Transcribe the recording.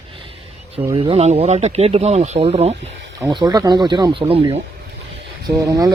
So இதுதான் நாங்கள் ஒரு ஆள்கிட்ட கேட்டு தான் நாங்கள் சொல்கிறோம். அவங்க சொல்கிற கணக்கை வச்சு தான் நம்ம சொல்ல முடியும். ஸோ அதனால்.